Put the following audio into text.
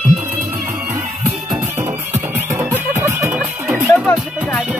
हे बघ, गाडी.